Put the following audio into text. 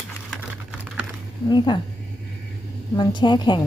นี่ค่ะ มันแช่แข็ง